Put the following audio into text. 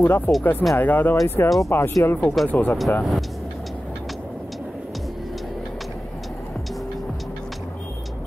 पूरा फोकस में आएगा, अदरवाइज़ क्या है वो पार्शियल फोकस हो सकता है।